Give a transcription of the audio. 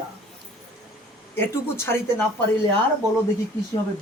এটুকু ছাড়িতে না পারিলে আর বলো দেখি কৃষি হবে।